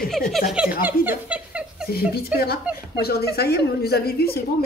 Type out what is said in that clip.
C'est rapide, hein. C'est vite fait là. Moi j'en ai, ça y est, vous nous avez vu, c'est bon.